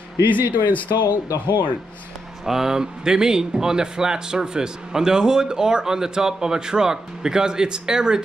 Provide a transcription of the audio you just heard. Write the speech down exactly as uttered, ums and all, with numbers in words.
Easy to install the horn. Um, they mean on the flat surface, on the hood or on the top of a truck, because it's everything.